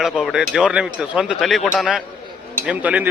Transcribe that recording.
ಹೇಳಕ್ ಹೋಗ್ಬಿಡ್ರಿ. ದೇವ್ರ ನಿಮ್ಗೆ ಸ್ವಂತ ತಲೆ ಕೊಟ್ಟಾನ, ನಿಮ್ಮ ತಲಿಂದ.